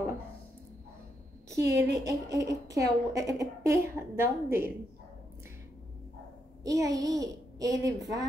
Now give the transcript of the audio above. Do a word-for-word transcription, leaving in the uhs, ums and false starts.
Que ele é, é, é, quer o é, é perdão dele. E aí ele vai.